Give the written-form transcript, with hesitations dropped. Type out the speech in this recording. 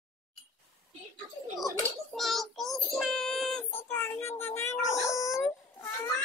Merry Christmas! Ito ang handa namin.